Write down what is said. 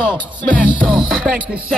On, smashed on, banked and.